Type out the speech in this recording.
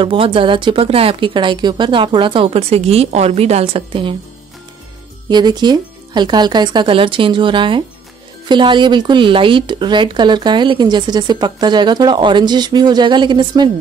और बहुत ज़्यादा चिपक रहा है आपकी कढ़ाई के ऊपर तो आप थोड़ा सा ऊपर से घी और भी डाल सकते हैं। ये देखिए हल्का हल्का इसका कलर चेंज हो रहा है। फिलहाल ये बिल्कुल light red colour का है, लेकिन जैसे जैसे पकता जाएगा थोड़ा ऑरेंजिश भी हो जाएगा, लेकिन इसमें